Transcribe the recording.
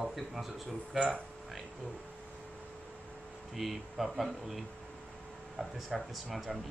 Tauhid masuk surga. Nah, itu dibabat oleh hadis-hadis semacam.